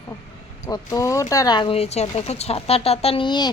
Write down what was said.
কতটা রাগ হয়েছে। আর দেখো ছাতা টাতা নিয়ে।